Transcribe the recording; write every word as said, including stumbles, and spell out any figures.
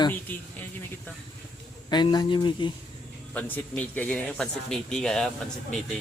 Mickey. Ayan si Mickey to. Ayun na niya, Mickey. Pansit Mickey, yan yung pansit Mickey kaya pansit Mickey.